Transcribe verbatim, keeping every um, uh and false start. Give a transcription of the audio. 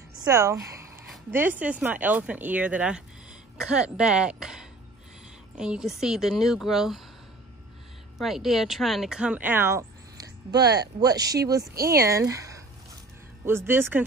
So this is my elephant ear that I cut back, and you can see the new growth right there trying to come out. But what she was in was this container.